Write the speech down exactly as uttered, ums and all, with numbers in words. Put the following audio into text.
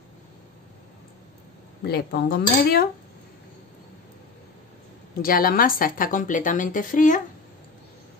Le pongo en medio. Ya la masa está completamente fría.